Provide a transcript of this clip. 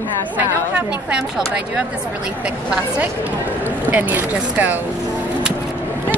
I don't have any clamshell, but I do have this really thick plastic, and you just go.